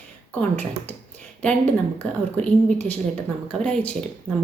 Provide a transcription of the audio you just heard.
Contract. രണ്ട്, നമുക്ക് അവർക്കൊരു ഇൻവിറ്റേഷൻ ലെറ്റർ നമുക്ക് അവർ അയച്ചു തരും.